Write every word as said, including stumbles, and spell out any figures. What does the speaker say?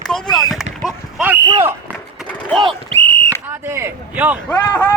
더블 아니야? 어? 아, 뭐야? 어? 사 대 영.